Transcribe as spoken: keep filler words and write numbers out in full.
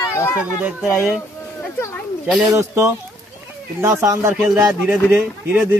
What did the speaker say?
दर्शक भी देखते रहिए। चलिए दोस्तों, कितना शानदार खेल रहा है, धीरे धीरे धीरे धीरे।